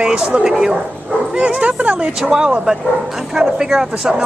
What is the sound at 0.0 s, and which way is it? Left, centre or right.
Speech, centre.